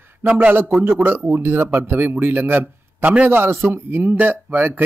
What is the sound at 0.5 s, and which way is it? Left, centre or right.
Speech, right.